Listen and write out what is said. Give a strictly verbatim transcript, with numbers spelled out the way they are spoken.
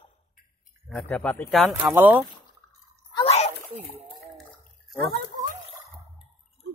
Nah, dapat ikan awel. Awel. Oh. Awel.